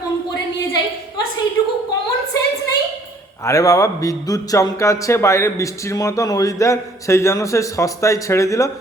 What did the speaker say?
Phone করে নিয়ে যাই, তোমার সেইটুকু কমন সেন্স নেই? আরে বাবা, বিদ্যুৎ চমকাচ্ছে বাইরে, বৃষ্টির মতন ওয়েদার, সেই জন্য সে সস্তায় ছেড়ে দিল।